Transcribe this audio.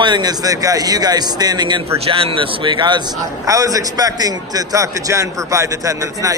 Is they've got you guys standing in for Jen this week. I was expecting to talk to Jen for 5 to 10 minutes, not